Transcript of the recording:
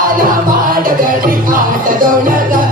ಮಾಡಬ್ಯಾಡ್ರಿ ಆಟದೊಳಗ.